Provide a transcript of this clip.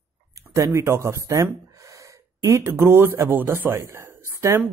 Then we talk of stem. It grows above the soil. Stem.